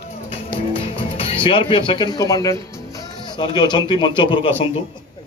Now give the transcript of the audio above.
CRPF second commandant sir ଯିଏ ଅଛନ୍ତି, ମଞ୍ଚ ଉପରକୁ ଆସନ୍ତୁ।